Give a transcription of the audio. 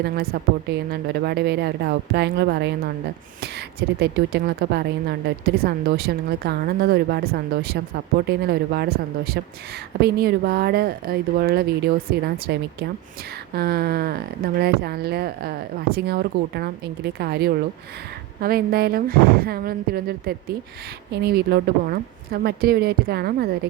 നിങ്ങളെ സപ്പോർട്ട് ചെയ്യുന്നുണ്ട്. ഒരുപാട് പേര് അവരുടെ അഭിപ്രായങ്ങൾ പറയുന്നുണ്ട്, ചെറിയ തെറ്റുകുറ്റങ്ങളൊക്കെ പറയുന്നുണ്ട്. ഒത്തിരി സന്തോഷം, നിങ്ങൾ കാണുന്നത് ഒരുപാട് സന്തോഷം, സപ്പോർട്ട് ചെയ്യുന്നതിൽ ഒരുപാട് സന്തോഷം. അപ്പോൾ ഇനി ഒരുപാട് ഇതുപോലുള്ള വീഡിയോസ് ഇടാൻ ശ്രമിക്കാം. നമ്മളെ ചാനൽ വാച്ചിങ് അവർ കൂട്ടണം, എങ്കിലേ കാര്യമുള്ളൂ. അപ്പോൾ എന്തായാലും നമ്മൾ തിരുവനന്തപുരത്തെത്തി, ഇനി വീട്ടിലോട്ട് പോകണം. അപ്പോൾ മറ്റൊരു വീഡിയോ ആയിട്ട് കാണാം. അതുവരെ.